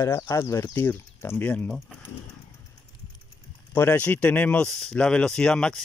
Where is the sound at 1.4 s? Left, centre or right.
Centre.